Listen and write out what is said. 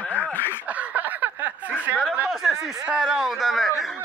Sincero, não era pra ser sincerão também.